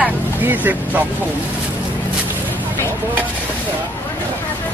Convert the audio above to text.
22ถุง